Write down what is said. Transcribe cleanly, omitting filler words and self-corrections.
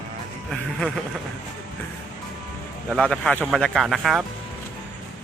เดี๋ยวเราจะพาชมบรรยากาศนะครับ